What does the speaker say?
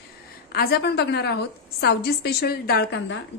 आज आपण बघणार आहोत सावजी स्पेशल डाळ कांदा.